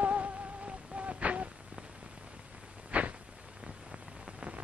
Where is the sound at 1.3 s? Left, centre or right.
Right.